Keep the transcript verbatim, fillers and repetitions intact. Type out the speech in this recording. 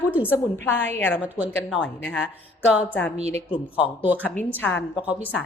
พูดถึงสมุนไพรเรามาทวนกันหน่อยนะคะ ก็จะมีในกลุ่มของตัวขมิ้นชันเพราะเขามีสาร